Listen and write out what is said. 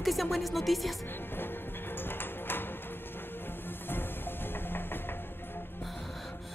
Que sean buenas noticias.